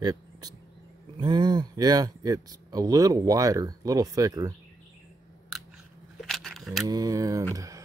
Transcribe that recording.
It's a little wider, a little thicker. And